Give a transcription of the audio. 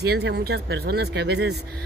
Muchas personas que a veces